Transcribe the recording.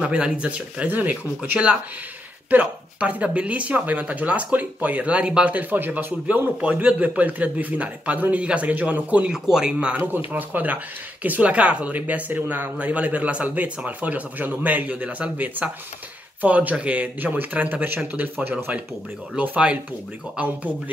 Penalizzazione che comunque ce l'ha, però partita bellissima, va in vantaggio l'Ascoli, poi la ribalta il Foggia e va sul 2-1, poi 2-2 e poi il 3-2 finale. Padroni di casa che giocano con il cuore in mano contro una squadra che sulla carta dovrebbe essere una rivale per la salvezza, ma il Foggia sta facendo meglio della salvezza. Foggia che, diciamo, il 30% del Foggia lo fa il pubblico, ha un pubblico.